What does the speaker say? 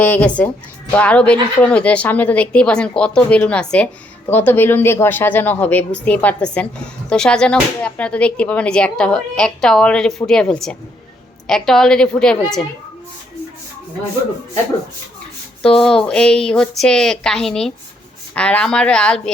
হয়ে গেছে। তো আরও বেলুন ফুলানো হইতে, সামনে তো দেখতেই পাচ্ছেন কত বেলুন আছে, তো কত বেলুন দিয়ে ঘর সাজানো হবে বুঝতেই পারতেছেন। তো সাজানো হলে আপনারা তো দেখতেই পাবেন যে একটা একটা অলরেডি ফুটিয়ে ফেলছে, একটা অলরেডি ফুটিয়ে ফেলছে। তো এই হচ্ছে কাহিনী। আর আমার।